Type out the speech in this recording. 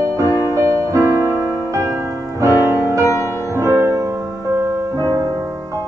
(no speech)